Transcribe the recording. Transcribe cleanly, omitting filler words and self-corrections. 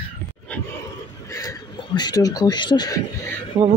Koştur koştur. Ama